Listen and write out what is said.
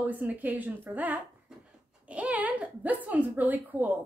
Always an occasion for that. And this one's really cool.